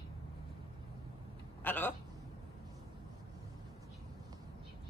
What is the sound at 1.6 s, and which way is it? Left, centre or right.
Speech, centre.